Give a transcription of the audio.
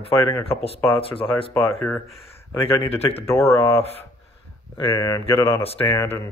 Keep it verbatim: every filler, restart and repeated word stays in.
I'm fighting a couple spots. There's a high spot here. I think I need to take the door off and get it on a stand and